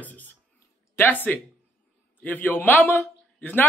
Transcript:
That's it. If your mama is not